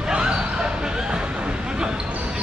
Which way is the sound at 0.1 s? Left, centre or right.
Right.